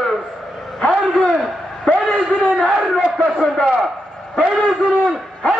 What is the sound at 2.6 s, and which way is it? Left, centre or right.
Crowd, centre.